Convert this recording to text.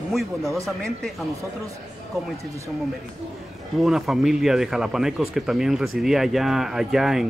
Muy bondadosamente a nosotros como institución bomberil. Hubo una familia de jalapanecos que también residía allá en